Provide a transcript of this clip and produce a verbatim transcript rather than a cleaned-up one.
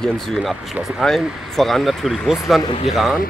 Hier in Syrien abgeschlossen. Allen voran natürlich Russland und Iran.